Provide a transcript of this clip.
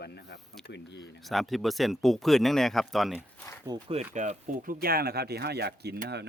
วนนะครับของพื้นที่นะครับ 30%ปลูกพืชหยังแหน่ครับตอนนี้ ปลูกพืชก็ปลูกทุกอย่างนะครับ ที่เราอยากกินนะครับ